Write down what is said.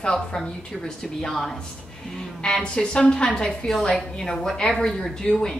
Felt from YouTubers to be honest. And so sometimes I feel like, you know, whatever you're doing,